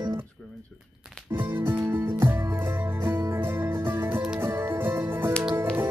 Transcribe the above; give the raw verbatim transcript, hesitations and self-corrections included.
Screw into it.